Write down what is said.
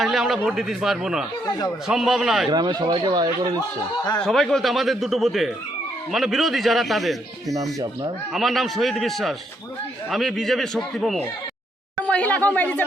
আসলে আমরা ভোট দিতে পারবো না, সম্ভব নয়। গ্রামে সবাইকে বাইরে করে দিচ্ছে। সবাই বলতে আমাদের দুটো বুথে, মানে বিরোধী যারা তাদের। কি নাম কি আপনার? আমার নাম শহীদ বিশ্বাস, আমি বিজেপির শক্তি প্রমুখ। মহিলাকেও মেরেছে।